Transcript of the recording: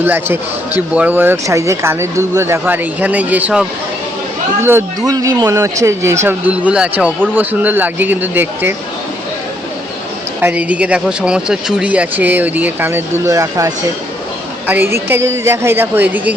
আছে, কি বড় বড় সাইজের কানের দুলগুলো দেখো। আর এইখানে যেসব এগুলো দুলই মনে হচ্ছে, যেসব দুলগুলো আছে অপূর্ব সুন্দর লাগছে কিন্তু দেখতে। আর এদিকে দেখো সমস্ত চুড়ি আছে, ওইদিকে কানের দুলও রাখা আছে। আর এদিকটা যদি দেখাই, দেখো এদিকে।